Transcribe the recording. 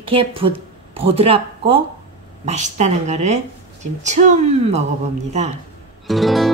이렇게 보드랍고 맛있다는 거를 지금 처음 먹어봅니다.